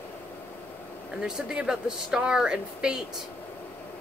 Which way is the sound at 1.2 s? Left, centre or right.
Centre.